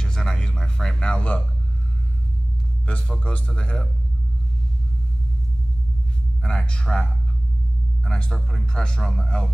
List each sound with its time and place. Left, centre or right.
0.0 s speech: centre
3.2 s speech: left
6.4 s speech: centre